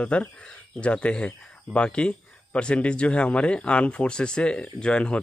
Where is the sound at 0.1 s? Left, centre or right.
Left.